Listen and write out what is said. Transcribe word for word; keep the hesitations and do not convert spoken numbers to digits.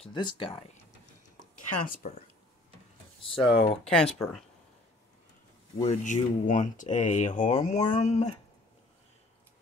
To this guy, Casper. So, Casper, would you want a hornworm?